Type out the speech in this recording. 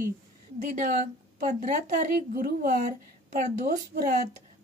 दिनांक 15 तारीख गुरुवार, प्रदोष व्रत।